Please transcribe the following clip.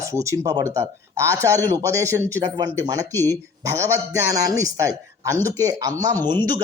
సూచింపబడతారు. ఆచార్యులు ఉపదేశించినటువంటి మనకి భగవద్జ్ఞానాన్ని ఇస్తాయి. అందుకే అమ్మ ముందుగా.